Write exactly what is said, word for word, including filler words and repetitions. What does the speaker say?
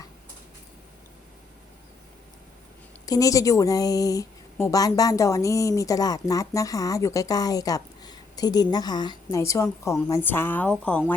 ที่นี่จะอยู่ในหมู่บ้านบ้านดอนนี่มีตลาดนัดนะคะ อยู่ใกล้ๆกับ ที่ดินนะคะ ในช่วงของวันเช้าของวัน